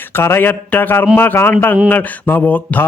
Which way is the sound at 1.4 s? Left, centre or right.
Left.